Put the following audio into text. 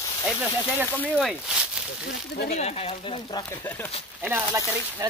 Ey, pero sea serio conmigo, ey. Ahí la charrita.